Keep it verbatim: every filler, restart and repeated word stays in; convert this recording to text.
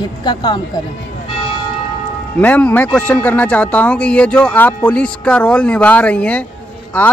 हित का काम करें। मैम, मैं क्वेश्चन करना चाहता हूं कि ये जो आप पुलिस का रोल निभा रही हैं, आप।